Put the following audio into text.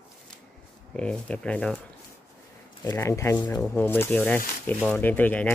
Để kẹp lại đó. Đây là anh Thanh là ủng hộ 10 triệu đây, cái bò đến từ giấy này.